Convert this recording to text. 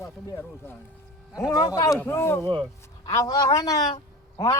પાછો બેરો છે. હું શું કહું છું? હોવે. આ હે ને હું.